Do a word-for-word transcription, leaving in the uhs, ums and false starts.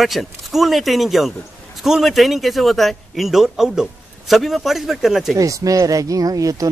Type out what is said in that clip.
Production school ने training किया उनको। स्कूल में ट्रेनिंग कैसे होता है? इंडोर, आउटडोर, सभी में पार्टिसिपेट करना चाहिए। तो इसमें रैगिंग ये तो।